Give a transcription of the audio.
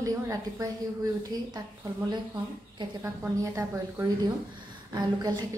দিওঁ। ৰাতিপুৱাই সি শুই উঠি তাক ফল মূলেই খুৱাওঁ, কেতিয়াবা কণী এটা বইল কৰি দিওঁ, লোকেল থাকিলে।